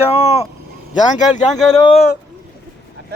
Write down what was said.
జాంకాయలు జాంకాయలు.